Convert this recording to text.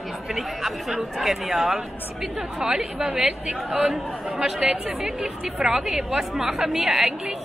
Finde ich absolut genial. Ich bin total überwältigt und man stellt sich wirklich die Frage, was machen wir eigentlich?